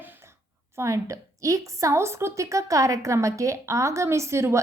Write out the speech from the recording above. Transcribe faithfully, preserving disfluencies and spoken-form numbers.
Point. ಈ ಸಾಂಸ್ಕೃತಿಕ ಕಾರ್ಯಕ್ರಮಕ್ಕೆ ಆಗಮಿಸಿರುವ.